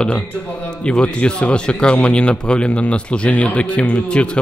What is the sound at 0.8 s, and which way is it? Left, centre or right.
A man's voice, centre.